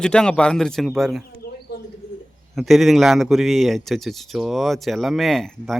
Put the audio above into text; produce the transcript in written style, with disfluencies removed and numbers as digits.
வச்சுட்டு அங்கே பறந்துருச்சுங்க பாருங்க. தெரியுதுங்களா அந்த குருவி? அச்சோ செல்லமே.